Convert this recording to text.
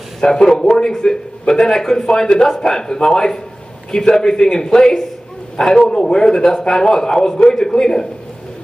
So I put a warning, but then I couldn't find the dustpan because my wife keeps everything in place. I don't know where the dustpan was. I was going to clean it.